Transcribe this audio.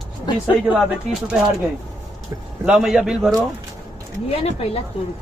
जी सही जवाब है, 30 रुपए हार गए। लाओ मैया बिल भरो। ये ना पहला।